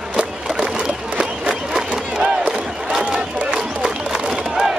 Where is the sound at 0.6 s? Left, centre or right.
Right.